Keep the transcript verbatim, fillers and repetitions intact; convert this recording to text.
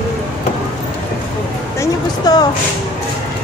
Saan niyo gusto?